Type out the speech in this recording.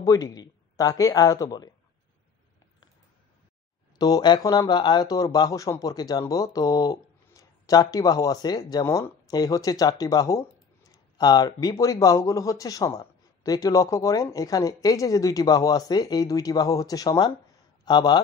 Degree, তাকে আয়ত বলে। তো এখন আমরা আয়তর বাহু সম্পর্কে জানব। তো চারটি বাহু আছে, যেমন এই হচ্ছে চারটি বাহু, আর বিপরীত বাহুগুলো হচ্ছে সমান। তো একটু লক্ষ্য করেন, এখানে এই যে দুইটি বাহু আছে, এই দুইটি বাহু হচ্ছে সমান, আবার।